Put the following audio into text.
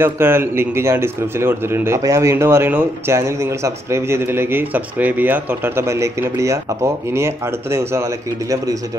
ഒക്കെ ലിങ്ക് ഞാൻ ഡിസ്ക്രിപ്ഷനിൽ കൊടുത്തിട്ടുണ്ട്. അപ്പോൾ ഞാൻ വീണ്ടും പറയുന്നു, ചാനൽ നിങ്ങൾ സബ്സ്ക്രൈബ് ചെയ്തിട്ടില്ലെങ്കിൽ സബ്സ്ക്രൈബ് ചെയ്യുക, തൊട്ടടുത്ത ബെല്ലൈക്കനെ ചെയ്യുക. അപ്പോൾ ഇനി അടുത്ത ദിവസം നല്ല കിടിലം പ്രീസെറ്റ്.